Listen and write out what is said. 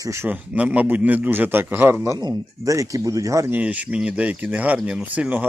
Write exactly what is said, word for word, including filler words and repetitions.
Що, мабуть, не дуже так гарно. Ну, деякі будуть гарні ячміні, деякі не гарні, ну сильно гарні.